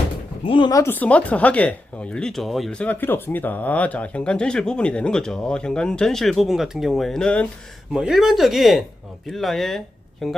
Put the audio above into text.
문은 아주 스마트하게 열리죠. 열쇠가 필요 없습니다. 자, 현관 전실 부분이 되는 거죠. 현관 전실 부분 같은 경우에는 뭐 일반적인 빌라의 현관